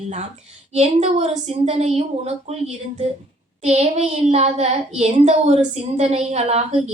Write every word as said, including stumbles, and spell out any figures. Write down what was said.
எந்த ஒரு சிந்தனையும் உனக்குள் இருந்து தேவையில்லாத எந்த ஒரு சிந்தனைகளாக.